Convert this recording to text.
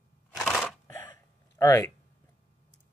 All right.